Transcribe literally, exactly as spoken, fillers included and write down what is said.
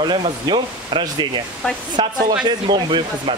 Вас с днем рождения. Сад сола шавед, мо будем хизмат.